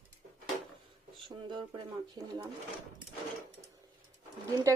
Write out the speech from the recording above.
সুন্দর করে মাখিয়ে নিলাম। ডিমটা।